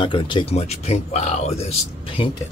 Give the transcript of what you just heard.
Not going to take much paint. Wow, this paint that